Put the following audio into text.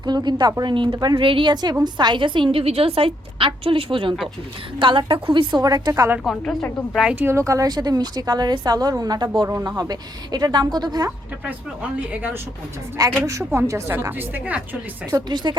গুলো কিন্তু আপনারা নিয়ে নিতে পারেন, রেডি আছে এবং সাইজ আছে ইন্ডিভিজুয়াল সাইজ 48 পর্যন্ত। কালারটা খুবই সোভার একটা কালার কন্ট্রাস্ট, একদম ব্রাইট ইয়েলো কালারের সাথে মিষ্টি কালারের সালোয়ার, ওড়নাটা বড় ওড়না হবে। এটার দাম কত ভাইয়া? এটা প্রাইস পড়বে অনলি 1150 টাকা। 1150 টাকা। 36 থেকে 48 সাইজ। 36 থেকে।